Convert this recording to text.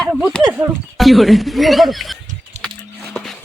હું તો સડું. સડું.